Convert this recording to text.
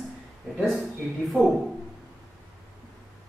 It is 84.